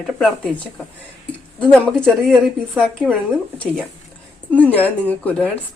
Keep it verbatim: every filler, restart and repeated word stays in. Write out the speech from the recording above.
പിളർത്തി വെച്ചേക്കാം. ഇത് നമുക്ക് ചെറിയ ചെറിയ പീസാക്കി വേണമെങ്കിലും ചെയ്യാം. ഇന്ന് ഞാൻ നിങ്ങൾക്ക് ഒരു.